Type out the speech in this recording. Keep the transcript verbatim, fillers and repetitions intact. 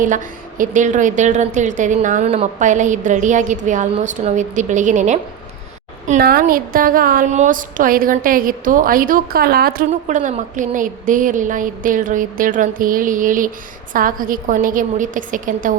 ಇಲ್ಲ. ಎದ್ದೇಳ್ರೋ ಎದ್ದೇಳ್ರೋ ಅಂತ ಹೇಳ್ತಾ ಇದ್ದೀನಿ. ನಾನು ನಮ್ಮ ಅಪ್ಪ ಎಲ್ಲ ಎದ್ದು ರೆಡಿಯಾಗಿದ್ವಿ ಆಲ್ಮೋಸ್ಟ್ ನಾವು ಎದ್ದು ಬೆಳಗ್ಗೆನೇ. ನಾನು ಎದ್ದಾಗ ಆಲ್ಮೋಸ್ಟ್ ಐದು ಗಂಟೆ ಆಗಿತ್ತು. ಐದು ಕಾಲು ಆದ್ರೂ ಕೂಡ ನನ್ನ ಮಕ್ಳು ಇನ್ನೂ ಎದ್ದೇ ಇರಲಿಲ್ಲ. ಎದ್ದೇಳ್ರೋ ಎದ್ದೇಳ್ರೋ ಅಂತ ಹೇಳಿ ಹೇಳಿ ಸಾಕಾಗಿ ಕೊನೆಗೆ ಮುಡಿ ತೆಗ್ಸೋಕ್ಕೆ ಅಂತ.